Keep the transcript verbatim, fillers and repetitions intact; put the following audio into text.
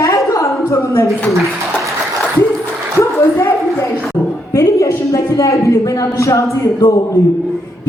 Erdoğan'ın torunlarısınız. Siz çok özel bir genç. Benim yaşımdakiler bilir. Ben altmış altı doğumluyum.